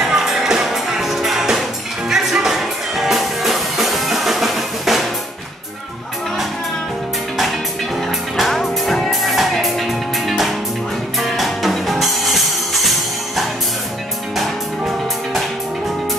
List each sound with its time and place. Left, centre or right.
0.0 s music: centre
8.4 s music: centre